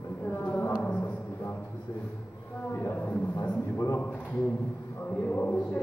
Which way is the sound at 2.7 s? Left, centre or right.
Left.